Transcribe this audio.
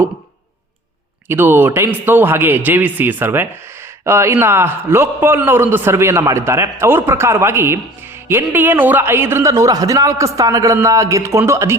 ಇದು times now ಹಾಗೆ JVC survey. ಇನ್ನು ಲೋಕ್ಪಾಲ್ನವರೊಂದು ಸರ್ವೆಯನ್ನು ಮಾಡಿದ್ದಾರೆ. ಅವ್ರ ಪ್ರಕಾರವಾಗಿ NDA 105ರಿಂದ 114 ಸ್ಥಾನಗಳನ್ನು ಗೆದ್ದುಕೊಂಡು.